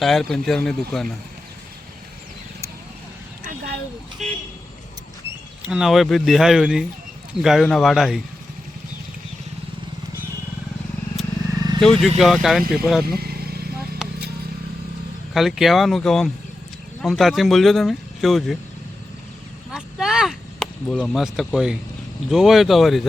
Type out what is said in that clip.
Tyre પંચરની દુકાન. અને હવે ભાઈ દેહાયોની ગાયોના વાડા હી. કેવું જોયું કહેવા કાવ્યન પેપર આજનું? ખાલી કહેવાનું કે આમ આમ તાચીને બોલજો તમે, કેવું છે? મસ્ત. બોલો, મસ્ત. કોઈ જોવો હોય તો હવે.